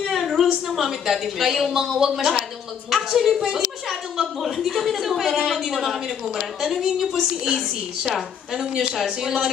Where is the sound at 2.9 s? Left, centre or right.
Centre.